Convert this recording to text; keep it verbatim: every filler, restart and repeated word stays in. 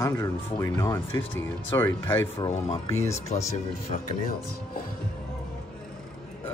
hundred forty-nine fifty. It's already paid for all my beers plus every fucking else.